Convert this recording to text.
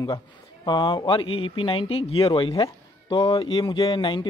और ये EP90 gear oil है, तो ये मुझे 90